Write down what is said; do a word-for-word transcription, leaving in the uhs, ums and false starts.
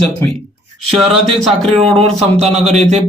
जखमी. शहरातील साक्री रोडवर समतानगर येथे.